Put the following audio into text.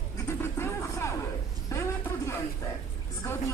Gdyby te uchwały były podjęte zgodnie